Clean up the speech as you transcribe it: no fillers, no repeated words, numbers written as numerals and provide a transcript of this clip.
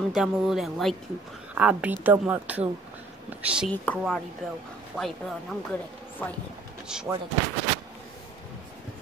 Down below that like you. I beat them up too. See, karate belt, white belt, and I'm good at fighting. Swear to God.